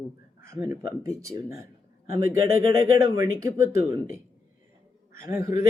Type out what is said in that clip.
ఆమెను పంపించి ఉన్నారు. ఆమె గడగడగడ వణికిపోతూ ఉంది. ఆమె హృదయం.